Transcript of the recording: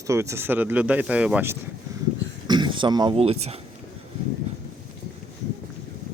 Серед людей, та ви бачите. Сама вулиця.